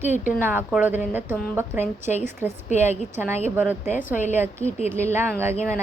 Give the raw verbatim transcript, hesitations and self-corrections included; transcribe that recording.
ಅಕ್ಕಿ ಹಿಟ್ಟನ್ನು ಹಾಕೊಳ್ಳೋದ್ರಿಂದ ತುಂಬ ಕ್ರಂಚಿಯಾಗಿ, ಕ್ರಿಸ್ಪಿಯಾಗಿ ಚೆನ್ನಾಗಿ ಬರುತ್ತೆ. ಸೊ ಇಲ್ಲಿ ಅಕ್ಕಿ ಹಿಟ್ಟು ಇರಲಿಲ್ಲ, ಹಂಗಾಗಿ ನಾನು.